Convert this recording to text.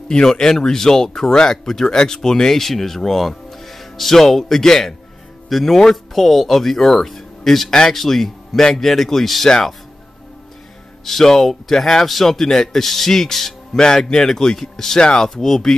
end result correct, but their explanation is wrong. So again, the North Pole of the Earth is actually magnetically south. So to have something that seeks magnetically south will be